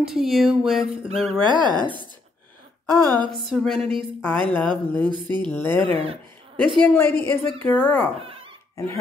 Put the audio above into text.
To you with the rest of Serenity's I Love Lucy litter. This young lady is a girl, and her